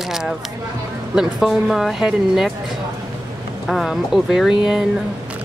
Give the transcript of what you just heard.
Have lymphoma, head and neck, ovarian.